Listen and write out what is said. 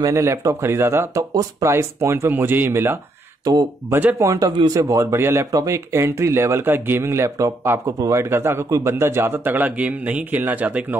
मैंने लैपटॉप खरीदा था तो उस प्राइस पॉइंट पे मुझे ही मिला। तो budget point of view से बहुत बढ़िया लैपटॉप है। एक एंट्री लेवल का गेमिंग लैपटॉप आपको प्रोवाइड करता है। अगर कोई बंदा ज़्यादा तगड़ा गेम नहीं खेलना चाहता, एक